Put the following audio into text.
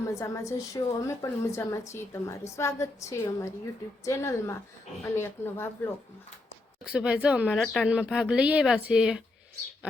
મજામાં જશો? અમે પણ મજામાં છીએ. તમારું સ્વાગત છે અમારી યુટ્યુબ ચેનલમાં અને એક નવા બ્લોગમાં. અક્ષુભાઈ જો અમારા અટાણમાં ભાગ લઈ આવ્યા છે.